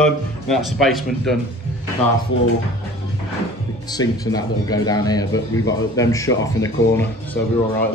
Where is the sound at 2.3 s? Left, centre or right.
Left.